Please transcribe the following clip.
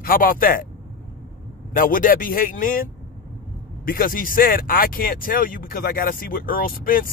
How about that? Now, would that be hating in? Because he said, I can't tell you because I got to see what Errol Spence